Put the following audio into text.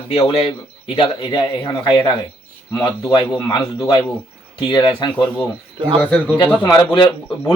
দিয়ে বলে এটা এখানে খাইয়ে থাকে, মদ দুগাইবো, মানুষ দুগাইবো, টিরেশন করবো। এটা তো তোমার বলে।